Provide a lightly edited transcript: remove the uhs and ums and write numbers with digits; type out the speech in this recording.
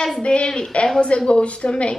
Dele é rose gold também.